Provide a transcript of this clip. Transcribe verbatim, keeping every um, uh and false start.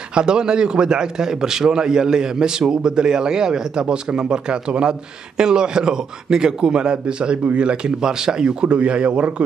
Haddaba naadiga kubadda cagta ee Barcelona ayaa leeyahay Messi uu u bedelaya, laga yaabay xitaa booska nambarka tobanaad in loo xiro ninka Koeman. Aad bay saaxiib u yihiin, laakiin Barca ayuu ku dhow yahay wararku.